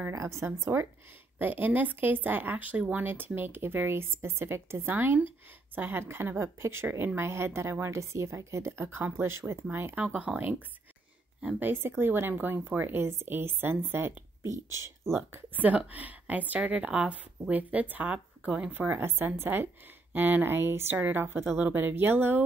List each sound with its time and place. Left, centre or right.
0.1 s speech: right
1.4 s a woman's voice: right
9.9 s speech: right
11.6 s a woman's voice: right